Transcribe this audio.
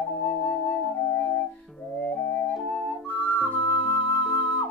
(no speech)